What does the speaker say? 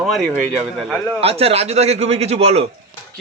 আমারই হয়ে যাবে তাহলে। আচ্ছা রাজুদাকে তুমি কিছু বলো।